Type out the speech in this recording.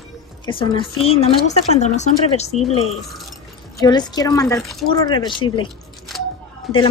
Que son así. No me gusta cuando no son reversibles. Yo les quiero mandar puro reversible. De la